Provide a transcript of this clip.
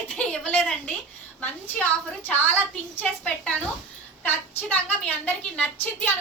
అయితే ఇవ్వలేదండి. మంచి ఆఫర్, చాలా థింక్ చేసి పెట్టాను. ఖచ్చితంగా మీ అందరికీ నచ్చిద్ది.